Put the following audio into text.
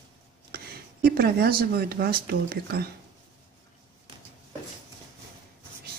И провязываю 2 столбика.